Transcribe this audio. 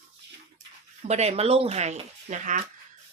บ่ได้มาลงให้นะคะ